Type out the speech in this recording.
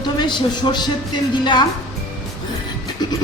প্রথমে সর্ষের তেল দিলাম।